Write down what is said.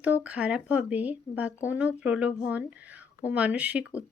খারাপ হবে বা কোনো প্রলোভন ও মানসিক।